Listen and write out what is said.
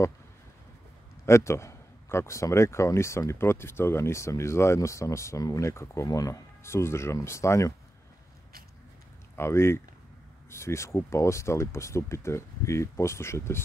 Eto, kako sam rekao, nisam ni protiv toga, nisam ni za, jednostavno sam u nekakvom ono suzdržanom stanju. A vi svi skupa ostali postupite i poslušajte.